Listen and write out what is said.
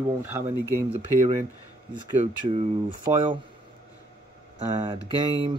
You won't have any games appearing. You just go to File, Add Game.